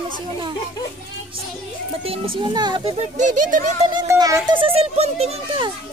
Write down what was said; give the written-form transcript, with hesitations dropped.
Mo si Yuna. Batiin mo si Yuna. Happy birthday. Dito, dito, dito. Dito sa cellphone. Tingin ka.